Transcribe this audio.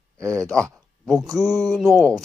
僕の